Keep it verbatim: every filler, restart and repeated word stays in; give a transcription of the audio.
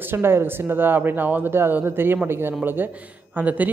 Extend ஆகிருக்கு சின்னதாக அப்படின்னு வந்துட்டு அது வந்து தெரிய மாட்டேங்குது நம்மளுக்கு. அந்த தெரிய.